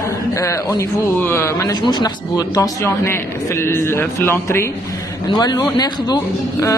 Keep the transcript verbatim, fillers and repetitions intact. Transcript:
Au niveau ما نجموش نحسبوا ال tension هنا في في l'entrée، نولوا ناخذوا.